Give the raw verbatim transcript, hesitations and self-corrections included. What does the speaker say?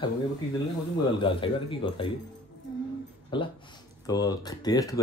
ଖାଇବ। ଏବେ କିଛି ଦିନ ହେଉଛି, ମୁଁ ଅଲଗା ଖାଇବା। କି କଥା ଇଏ ହେଲା ତ ଟେଷ୍ଟ।